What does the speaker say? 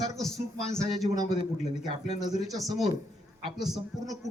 सारखं सुख माणसाच्या जीवनामध्ये कुठलं नाही की आपल्या नजरेच्या समोर आपलं संपूर्ण.